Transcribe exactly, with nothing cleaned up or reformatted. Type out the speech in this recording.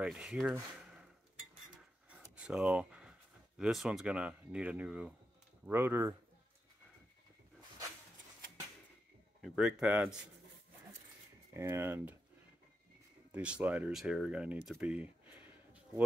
Right here. So this one's gonna need a new rotor, new brake pads, and these sliders here are gonna need to be a